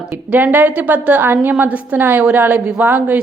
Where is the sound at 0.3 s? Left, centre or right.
Right.